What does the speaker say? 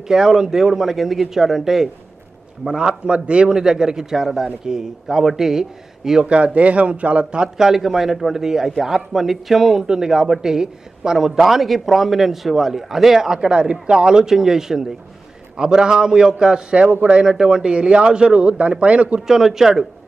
కేవలం దేవుడు మనకు ఎందుకు ఇచ్చాడంటే మన ఆత్మ దేవుని దగ్గరికి చేరడానికి. కాబట్టి ఈ యొక్క దేహం చాలా తాత్కాలికమైనటువంటిది, అయితే ఆత్మ నిత్యము ఉంటుంది. కాబట్టి మనము దానికి ప్రామినెన్స్ ఇవ్వాలి. అదే అక్కడ రిబ్కా ఆలోచన చేసింది. అబ్రహాము యొక్క సేవకుడైనటువంటి ఎలియాజరు దానిపైన కూర్చొని వచ్చాడు.